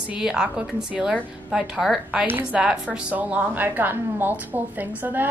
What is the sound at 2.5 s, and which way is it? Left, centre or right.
A woman's voice, centre.